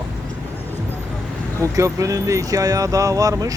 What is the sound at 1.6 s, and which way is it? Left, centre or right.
Speech, right.